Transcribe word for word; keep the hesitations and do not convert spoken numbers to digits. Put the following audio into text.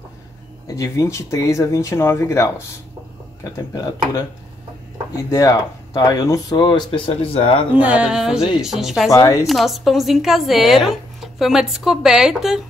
É de vinte e três a vinte e nove graus, que é a temperatura ideal, tá? Eu não sou especializado, não, nada de fazer isso. gente, A gente, faz, faz o nosso pãozinho caseiro. É. Foi uma descoberta.